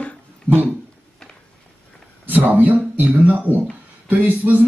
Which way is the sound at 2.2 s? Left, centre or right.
Right.